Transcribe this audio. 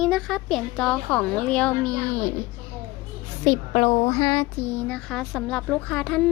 นี่นะคะเปลี่ยนจอของ Realme 10 Pro 5G นะคะสำหรับลูกค้าท่าน